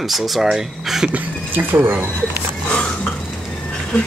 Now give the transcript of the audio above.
I'm so sorry. For real.